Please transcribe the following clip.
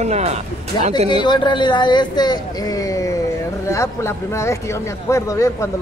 Fíjate que yo en realidad por la primera vez que yo me acuerdo bien cuando